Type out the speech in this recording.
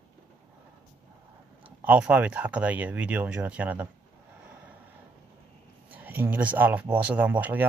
Alfavit haqidagi videoni jo'natgan edim. Ingliz alifbosidan boshlagan.